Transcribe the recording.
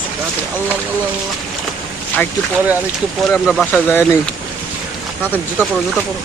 তাড়াতাড়ি, আল্লাহ আল্লাহ আল্লাহ। আরেকটু পরে, আরেকটু পরে আমরা বাসায় যাই নেই। তাড়াতাড়ি জুতা পরো, জুতা পরো।